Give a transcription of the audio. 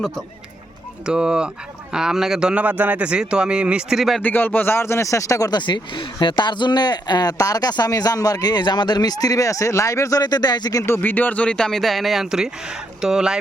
উন্নত। তো আপনাকে ধন্যবাদ জানাইতেছি। তো আমি মিস্ত্রি ভাইয়ের দিকে অল্প যাওয়ার জন্য চেষ্টা করতেছি, তার জন্যে তার কাছে আমি জানবো আর কি। এই যে আমাদের মিস্ত্রি ভাই আছে, লাইভের জড়িতে দেখাইছি কিন্তু ভিডিওর জড়িতে আমি দেখাই নাই আন্তরি। তো লাইভ।